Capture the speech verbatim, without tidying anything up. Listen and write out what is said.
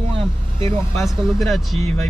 Uma, ter uma Páscoa lucrativa.